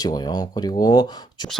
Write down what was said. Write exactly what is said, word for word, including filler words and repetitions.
이고요. 그리고.